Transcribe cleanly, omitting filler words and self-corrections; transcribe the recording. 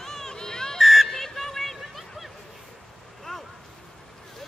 Keep going.